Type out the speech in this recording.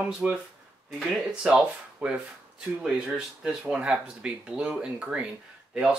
Comes with the unit itself with two lasers. This one happens to be blue and green. They also